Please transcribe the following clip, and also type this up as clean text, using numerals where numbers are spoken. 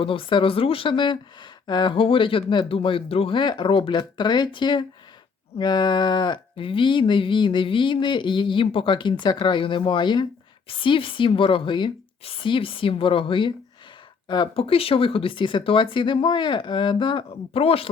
Воно все розрушене. Говорять одне, думають друге, роблять третє. Війни, війни, війни, і їм поки кінця краю немає. Всі всім вороги, всі всім вороги. Поки що виходу з цієї ситуації немає. Да? Прошле.